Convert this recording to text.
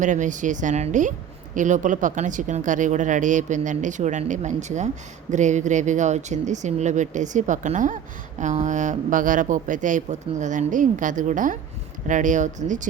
Miss చేశానండి. ఈ లోపల పక్కన చికెన్ కర్రీ కూడా రెడీ అయిపోయిందండి. చూడండి, మంచిగా గ్రేవీ గ్రేవీగా వచ్చింది. సిమ్లో పెట్టేసి పక్కన బగారా పప్పు అయితే అయిపోతుంది కదండి, ఇంకా అది కూడా రెడీ అవుతుంది.